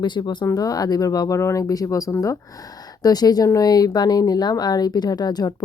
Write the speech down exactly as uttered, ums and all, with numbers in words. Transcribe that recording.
বেশি পছন্দ, আদিবার বাবারও অনেক বেশি পছন্দ, তো সেই জন্যই বানিয়ে নিলাম। আর এই পিঠাটা ঝটপট।